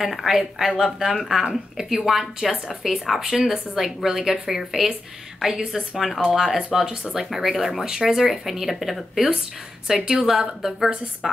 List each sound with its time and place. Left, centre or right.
0.0 s a woman's voice: centre